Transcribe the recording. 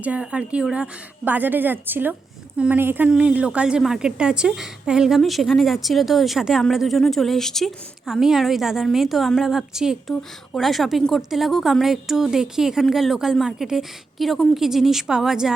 যা আর কি ওরা বাজারে যাচ্ছিল, মানে এখানে লোকাল যে মার্কেটটা আছে পেহেলগামে, সেখানে যাচ্ছিলো। তো সাথে আমরা দুজনও চলে এসেছি, আমি আর ওই দাদার মেয়ে। তো আমরা ভাবছি একটু ওরা শপিং করতে লাগুক, আমরা একটু দেখি এখানকার লোকাল মার্কেটে কীরকম কী জিনিস পাওয়া যায়।